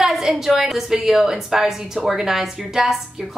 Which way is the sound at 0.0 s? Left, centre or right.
Centre.